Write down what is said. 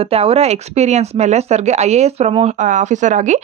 ಅವರ ಎಕ್ಸ್ಪೀರಿಯನ್ಸ್ ಮೇಲೆ ಸರ್ಗೆ IAS officer ಆಗಿ.